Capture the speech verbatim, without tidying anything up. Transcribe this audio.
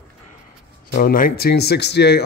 So nineteen sixty-eight.